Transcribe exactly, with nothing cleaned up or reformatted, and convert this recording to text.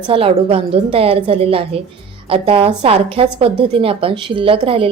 लाडू बांधून तयार झालेला आहे. आता सारख्याच पद्धतीने आपण शिल्लक राहिलेला.